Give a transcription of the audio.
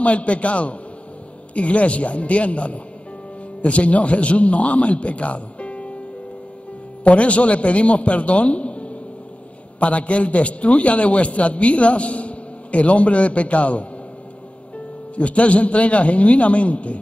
Ama el pecado. Iglesia, entiéndalo. El Señor Jesús no ama el pecado. Por eso le pedimos perdón para que Él destruya de vuestras vidas el hombre de pecado. Si usted se entrega genuinamente.